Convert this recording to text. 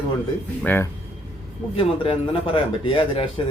കൊണ്ട് മുഖ്യമന്ത്രി എന്ന് തന്നെ പറയാൻ പറ്റും. ഏത് രാഷ്ട്രീയ.